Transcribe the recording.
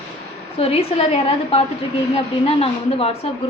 So reseller யாராவது பார்த்துட்ருக்கீங்க அப்படின்னா நாங்கள் வந்து வாட்ஸ்அப் குரூப்.